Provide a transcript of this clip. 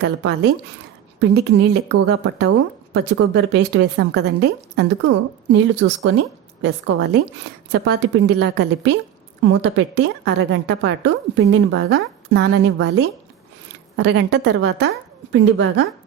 కలపాలి. పిండికి నీళ్ళు ఎక్కువగా పట్టవు. పచ్చి కొబ్బరి పేస్ట్ వేసాం కదండి, అందుకు నీళ్లు చూసుకొని వేసుకోవాలి. చపాతి పిండిలా కలిపి మూత పెట్టి అరగంట పాటు పిండిని బాగా నాననివ్వాలి. అరగంట తర్వాత పిండి బాగా